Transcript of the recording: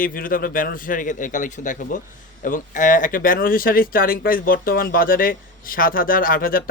এই ভিডিওতে আমরা বেনারসি শাড়ি কালেকশন দেখাবো এবং একটা বেনারসি শাড়ির স্টার্টিং প্রাইস বর্তমান বাজারে 7,000 8,000।